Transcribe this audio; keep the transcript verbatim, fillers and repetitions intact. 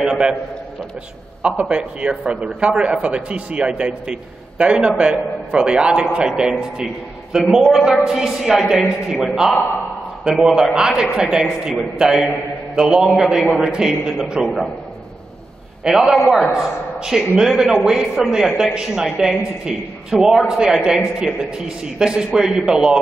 A bit, this up a bit here for the recovery, for the T C identity, down a bit for the addict identity. The more their T C identity went up, the more their addict identity went down, the longer they were retained in the program. In other words, moving away from the addiction identity towards the identity of the T C, this is where you belong.